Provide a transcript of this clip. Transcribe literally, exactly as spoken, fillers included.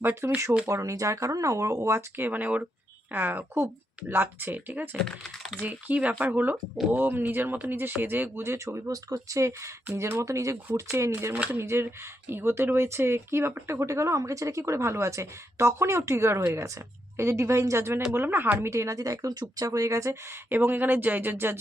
But তুমি show করোনি, যার কারণ না ও ও আজকে মানে ওর খুব লাগছে, ঠিক আছে, যে কী ব্যাপার হলো, ও নিজের মতো নিজে সেজে গুজে ছবি পোস্ট করছে, নিজের মতো নিজে ঘুরছে, নিজের মতো নিজের ইগোতে রয়েছে, কী ব্যাপারটা ঘটে গেল, আমাকে ছেড়ে কী করে ভালো আছে, তখনই ও ট্রিগার হয়ে গেছে। এই যে ডিভাইন জাজমেন্ট আমি বললাম না, হারমিট এনার্জিটা একদম চুপচাপ হয়ে গেছে। এবং এখানে।